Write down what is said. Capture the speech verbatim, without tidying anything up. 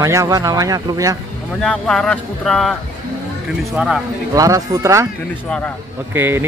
Namanya apa namanya klubnya? Namanya Laras Putra Deniswara. Laras Putra Deniswara. Oke, ini.